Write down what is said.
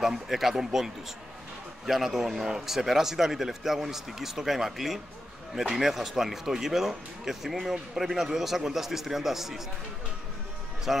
100 πόντους. Για να τον ξεπεράσει ήταν η τελευταία αγωνιστική στο Καϊμακλή με την ΕΘΑ στο ανοιχτό γήπεδο και θυμούμαι ότι πρέπει να του έδωσα κοντά στις 30 assist. Σαν